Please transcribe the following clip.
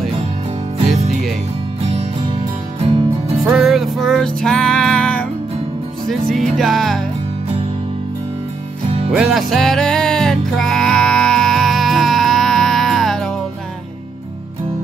58. For the first time since he died, well, I sat and cried all night.